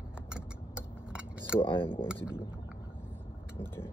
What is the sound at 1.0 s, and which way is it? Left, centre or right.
Keys jangling, centre.